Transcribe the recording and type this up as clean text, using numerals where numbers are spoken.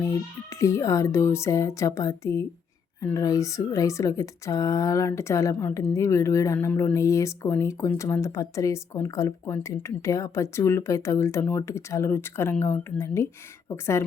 Idli or dosa, chapati and rice. రైస్లోకి అయితే చాలా అంటే చాలా బాగుంటుంది. వేడి వేడి అన్నంలో నెయ్యి వేసుకొని కొంచెం అంత పచ్చడి వేసుకొని కలుపుకొని తింటుంటే ఆ పచ్చి ఉల్లిపాయ తగులుతో నోటికి చాలా రుచికరంగా ఉంటుందండి. ఒకసారి.